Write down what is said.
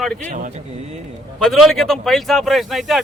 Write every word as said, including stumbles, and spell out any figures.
వాడికి పది రోజుల క్రితం పైల్స్ ఆపరేషన్ అయితే.